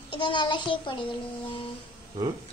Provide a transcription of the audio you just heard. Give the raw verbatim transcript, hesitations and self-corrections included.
இது நல்லா ஷேக் பண்ணிக்கணும். ம்.